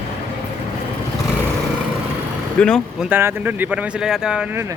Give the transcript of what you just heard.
Doon oh, punta natin doon. Di pa naman sila yata ano doon eh.